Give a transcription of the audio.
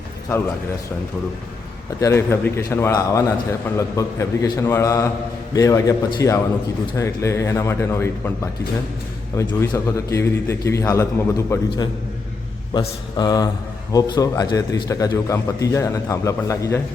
સારું લાગે રેસ્ટોરન્ટ થોડું. અત્યારે ફેબ્રિકેશનવાળા આવવાના છે, પણ લગભગ ફેબ્રિકેશનવાળા 2 વાગ્યા પછી આવવાનું કીધું છે, એટલે એના માટેનો વેઇટ પણ બાકી છે. તમે જોઈ શકો છો કેવી રીતે, કેવી હાલતમાં બધું પડ્યું છે. બસ, હોપ સો આજે 30% જેવું કામ પતી જાય અને થાંભલા પણ લાગી જાય.